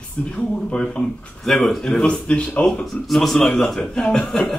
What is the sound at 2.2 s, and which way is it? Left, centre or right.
Speech, left.